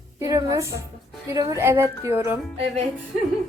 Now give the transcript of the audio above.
Bir ömür, bir ömür evet diyorum. Evet.